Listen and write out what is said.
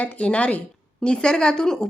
येणारे निसर्गातून.